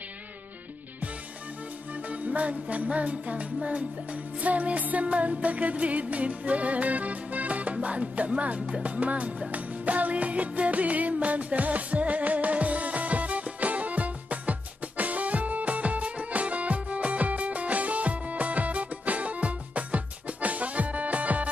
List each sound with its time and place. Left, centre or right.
2.0 s music: right